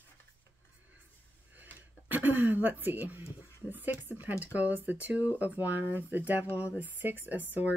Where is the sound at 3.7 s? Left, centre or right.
Right.